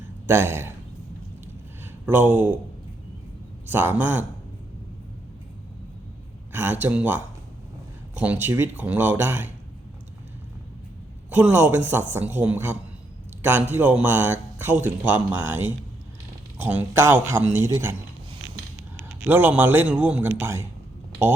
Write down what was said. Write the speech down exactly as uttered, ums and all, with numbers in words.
แต่เราสามารถหาจังหวะของชีวิตของเราได้ คนเราเป็นสัตว์สังคมครับ การที่เรามาเข้าถึงความหมายของเก้าคำนี้ด้วยกัน แล้วเรามาเล่นร่วมกันไป